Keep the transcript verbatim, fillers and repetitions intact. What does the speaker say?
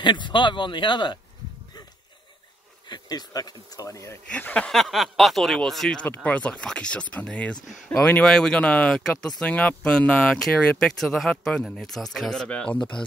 And five on the other. He's fucking tiny, eh? I thought he was huge, but the bro's like, fuck, he's just bananas. Well, anyway, we're gonna cut this thing up and uh, carry it back to the hut, bro, and then it's us, cuz, on the piss.